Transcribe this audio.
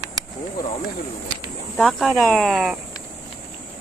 午後から雨降るのか。だから。